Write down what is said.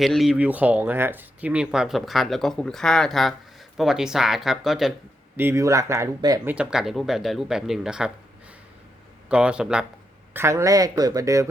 นต์รีวิวของนะฮะที่มีความสำคัญแล้วก็คุณค่าทางประวัติศาสตร์ครับ ก็จะรีวิวหลากหลายรูปแบบไม่จำกัดในรูปแบบใดรูปแบบหนึ่งนะครับ ก็สำหรับครั้งแรกเปิดประเดิม